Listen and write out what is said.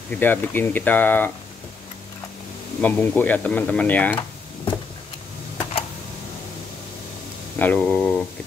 Tidak bikin kita membungkuk ya teman-teman ya. Lalu kita